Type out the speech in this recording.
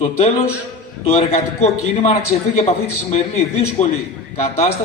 Στο τέλος, το εργατικό κίνημα να ξεφύγει από αυτή τη σημερινή δύσκολη κατάσταση.